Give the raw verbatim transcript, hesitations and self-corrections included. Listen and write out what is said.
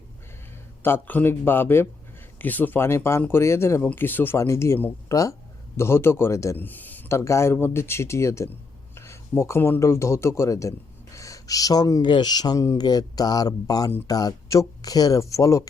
তাৎক্ষণিকভাবে কিছু পানি পান করিয়ে দেন এবং কিছু পানি দিয়ে মুখটা ধৌত করে দেন, তার গায়ের মধ্যে ছিটিয়ে দেন, মুখমণ্ডল ধৌত করে দেন। সঙ্গে সঙ্গে তার বানটা চোখের পলকে।